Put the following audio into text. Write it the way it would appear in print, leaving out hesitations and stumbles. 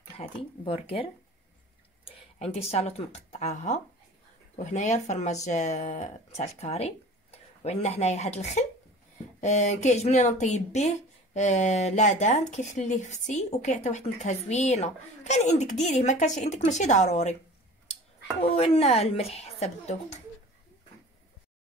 هذه برجر، عندي الشالوت مقطعاها، وهنايا الفرماج تاع ال carré، وعندنا هنايا هاد الخل كيعجبني أنا نطيب به la dinde، كيخليه فتي وكيعطي واحد النكهة زوينة. كان عندك ديريه، ما كانش عندك ماشي ضروري. وعندنا الملح حسب الذوق.